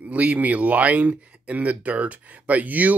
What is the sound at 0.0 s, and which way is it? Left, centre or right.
Speech, right.